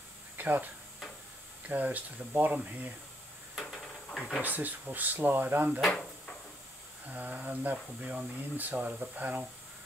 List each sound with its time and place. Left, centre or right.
0.4 s speech: right
1.7 s speech: right
3.5 s a sound: centre
4.4 s speech: right
7.1 s speech: right